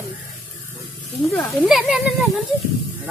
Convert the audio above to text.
എന്തുവാ? എന്നെ.